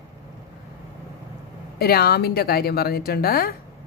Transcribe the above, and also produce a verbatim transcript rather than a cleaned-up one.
രാമിന്റെ കാര്യം പറഞ്ഞിട്ടുണ്ട്.